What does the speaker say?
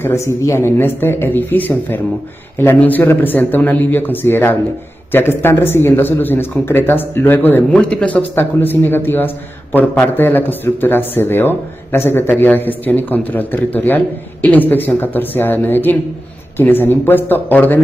Que residían en este edificio enfermo. El anuncio representa un alivio considerable, ya que están recibiendo soluciones concretas luego de múltiples obstáculos y negativas por parte de la constructora CDO, la Secretaría de Gestión y Control Territorial y la Inspección 14A de Medellín, quienes han impuesto órdenes.